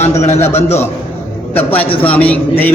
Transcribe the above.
ಬಂದು ತಪ್ಪಾಯ್ತು ಸ್ವಾಮಿ, ದಯವಿಟ್ಟು.